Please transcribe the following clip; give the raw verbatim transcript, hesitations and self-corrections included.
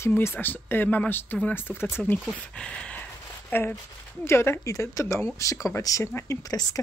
Teamu jest aż, mam aż dwunastu pracowników. Biorę, idę do domu szykować się na imprezkę.